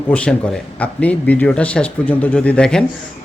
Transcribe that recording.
Question করে। আপনি ভিডিওটা শেষ পর্যন্ত যদি দেখেন।